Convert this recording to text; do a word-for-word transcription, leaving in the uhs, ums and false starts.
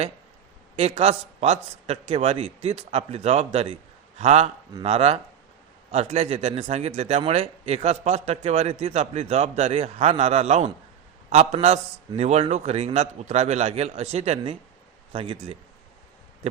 एकास पाच टक्केवारी तीच आपली जबाबदारी हा नारा असल्याचे त्यांनी सांगितले. त्यामुळे एकास पाच टक्केवारी तीच आपली जबाबदारी हा नारा लावून आपणास निवडणूक रिंगणात उतरावे लागेल, असे त्यांनी सांगितले. ते.